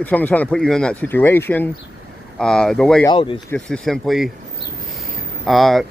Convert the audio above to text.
If someone's trying to put you in that situation, the way out is just to simply